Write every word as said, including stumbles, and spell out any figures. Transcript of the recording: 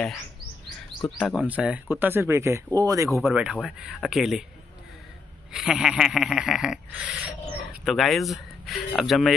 कुत्ता कौन सा है? कुत्ता सिर्फ एक है, वो देखो ऊपर बैठा हुआ है अकेले। तो गाइज अब जब मैं।